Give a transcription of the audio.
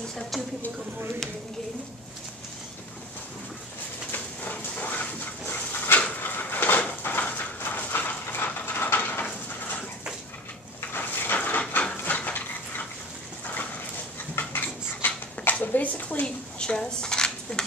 Have two people come forward during the game. So basically, chess.